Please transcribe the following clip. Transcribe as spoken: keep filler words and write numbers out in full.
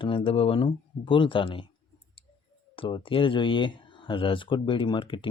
દબાવવાનું ભૂલતા નહીં. તો અત્યારે જોઈએ રાજકોટ બેડી માર્કેટિંગ.